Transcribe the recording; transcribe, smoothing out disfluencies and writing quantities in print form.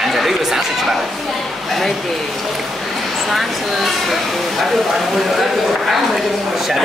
现在都有30几吧。没得，34度。现。